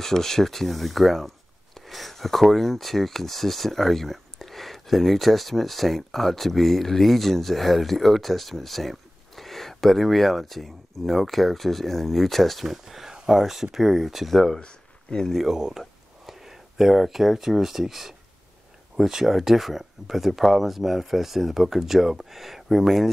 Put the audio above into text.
Shifting of the ground. According to consistent argument, the New Testament saint ought to be legions ahead of the Old Testament saint. But in reality, no characters in the New Testament are superior to those in the Old. There are characteristics which are different, but the problems manifested in the book of Job remain.